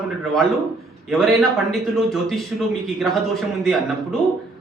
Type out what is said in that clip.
వాళ్ళు ఎవరైనా పండితులు, జ్యోతిష్యులు మీకు ఈ గ్రహ దోషం ఉంది అన్నప్పుడు